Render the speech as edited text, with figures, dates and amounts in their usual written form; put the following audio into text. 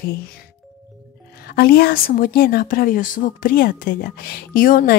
Ali ja sam od nje napravio svog prijatelja i ona